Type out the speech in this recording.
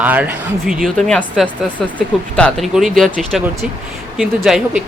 আর video তো আমি আস্তে আস্তে আস্তে আস্তে খুব তাড়াতাড়ি করেই দেওয়ার চেষ্টা করছি, কিন্তু যাই হোক।